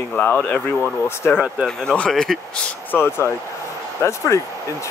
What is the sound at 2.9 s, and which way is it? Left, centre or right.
Speech, left.